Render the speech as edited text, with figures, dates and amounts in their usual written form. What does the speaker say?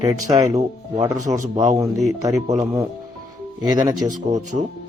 Red soil, water source బాగుంది. తరి పొలము ఏదైనా చేసుకోవచ్చు.